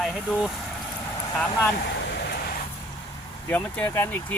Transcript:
ให้ดู สามอัน เดี๋ยวมาเจอกันอีกที